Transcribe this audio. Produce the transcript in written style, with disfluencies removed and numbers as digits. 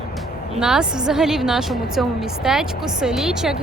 У нас взагалі в нашому цьому містечку, селі, чи як.